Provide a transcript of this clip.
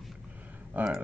All right.